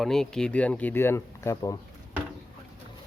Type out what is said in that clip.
นี้กี่เดือนกี่เดือนครับผม